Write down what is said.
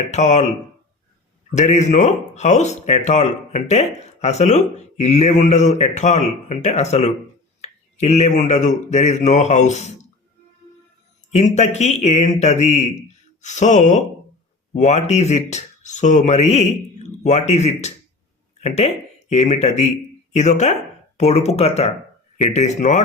At all. There is no house at all అంటే అసలు ఇల్లే ఉండదు. ఎట్ ఆల్ అంటే అసలు ఇల్లే ఉండదు. There is no house. ఇంతకీ ఏంటది? So what is it? So మరి, what is it అంటే ఏమిటది? ఇదొక పొడుపు కథ. It is not.